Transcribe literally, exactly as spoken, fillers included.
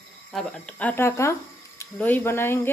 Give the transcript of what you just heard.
अब आटा का लोई बनाएंगे।